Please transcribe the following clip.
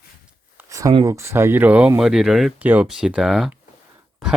삼국사기로 머리를 깨웁시다.